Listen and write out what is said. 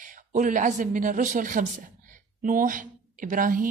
أولو العزم من الرسل خمسة: نوح، إبراهيم.